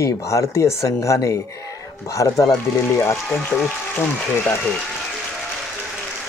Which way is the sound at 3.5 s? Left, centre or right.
Left.